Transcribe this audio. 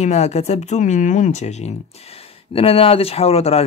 ما كتبت من منتج. إذا هنا غادي تحاولوا.